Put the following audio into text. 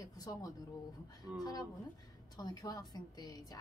구성원으로 살아보는, 저는 교환학생 때 이제.